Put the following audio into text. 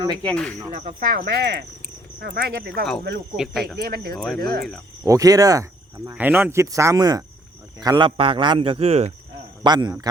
ไปแกล้งอยู่เนาะ เราก็ฟ้าวมา ฟ้าวมาอย่าไปเว้ากับมาลูกโกกเกกเด้ มันเดือด โอ้ย เด้อ มันนี่หรอก โอเคเด้อ ให้นอนคิด 3 มื้อ โอเค คันรับปากหลานก็คือ ปั้น